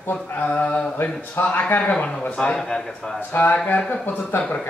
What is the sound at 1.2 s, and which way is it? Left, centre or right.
A man's voice, left.